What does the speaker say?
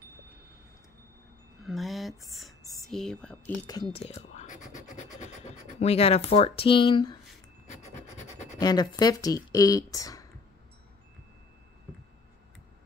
Let's see what we can do. We got a 14 and a 58.